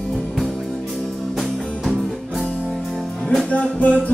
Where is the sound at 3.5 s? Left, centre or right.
Left.